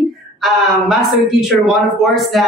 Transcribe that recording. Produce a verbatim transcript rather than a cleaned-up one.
ang Master Teacher one, of course, na.